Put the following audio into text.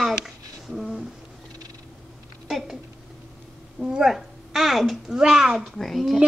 Ag. R. Ag. Rag. Very good.